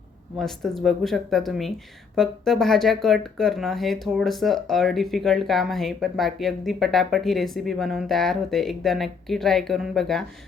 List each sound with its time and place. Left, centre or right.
0.3 s speech: centre